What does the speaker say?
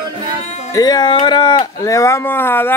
Y ahora le vamos a dar.